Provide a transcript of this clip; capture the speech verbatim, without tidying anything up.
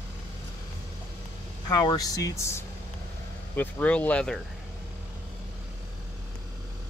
Power seats with real leather.